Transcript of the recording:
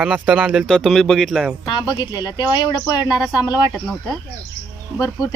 लहान असताना आणलेलं तर तुम्ही बघितलं आहे? हा, बघितलेलं. तेव्हा एवढं पळणार असं आम्हाला वाटत नव्हतं. भरपूर.